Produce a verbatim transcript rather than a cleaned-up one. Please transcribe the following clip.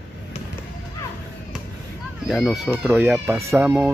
Ya nosotros ya pasamos.